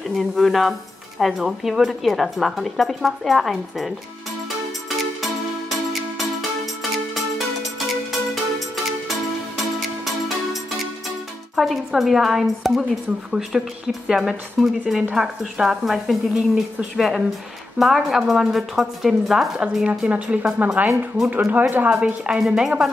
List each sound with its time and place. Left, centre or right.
0.4 s speech: centre
9.8 s music: centre
11.5 s speech: centre
19.8 s a woman's voice: centre
21.9 s speech: centre